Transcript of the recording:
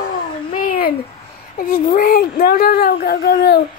Oh man, I just ran. No, no, no, go, go, go.